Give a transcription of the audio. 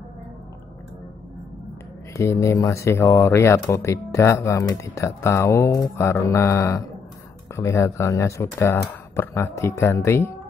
Ini masih ori atau tidak kami tidak tahu karena kelihatannya sudah pernah diganti.